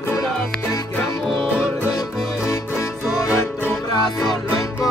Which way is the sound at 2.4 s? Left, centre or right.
Left.